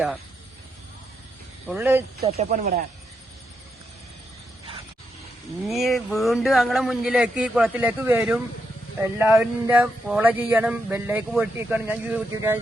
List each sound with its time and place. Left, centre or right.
1.6 s speech: centre
2.2 s speech: right
5.6 s speech: centre